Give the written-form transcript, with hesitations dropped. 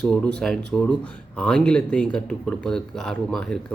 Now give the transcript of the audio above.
சயின்ஸோடு ஆங்கிலத்தையும் கற்றுக் கொடுப்பதற்கு ஆர்வமாக இருக்க.